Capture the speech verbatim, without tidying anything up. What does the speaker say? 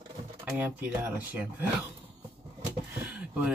I emptied out a shampoo. It would